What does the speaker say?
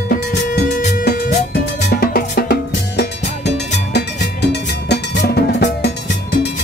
(no speech)